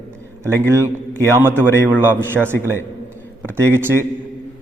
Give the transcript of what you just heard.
അല്ലെങ്കിൽ ഖിയാമത്ത് വരെയുള്ള വിശ്വാസികളെ, പ്രത്യേകിച്ച്.